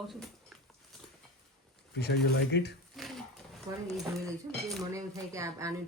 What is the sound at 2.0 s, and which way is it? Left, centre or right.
Speech, left.